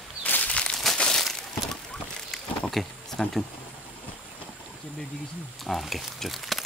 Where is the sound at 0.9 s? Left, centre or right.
Centre.